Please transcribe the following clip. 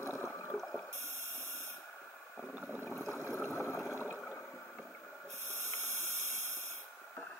(no speech)